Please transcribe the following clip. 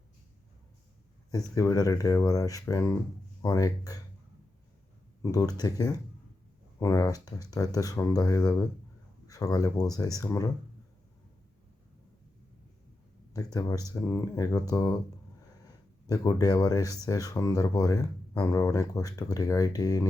এক্সকেভেটরের driver আসবেন অনেক দূর থেকে, ওনার আসতে আসতে হয়তো সন্ধ্যা হয়ে যাবে। সকালে পৌঁছাইছি আমরা। দেখতে পাচ্ছেন এগত বেকো ড্রাইভার এসছে সন্ধ্যার পরে। আমরা অনেক কষ্ট করে গাড়িটি।